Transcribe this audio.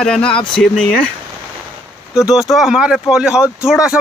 रहना अब सेफ नहीं है। तो दोस्तों हमारे पॉली हाउस थोड़ा सा।